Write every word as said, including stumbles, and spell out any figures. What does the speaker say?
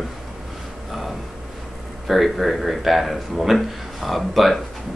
Um, very, very, very bad at the moment. Uh, but.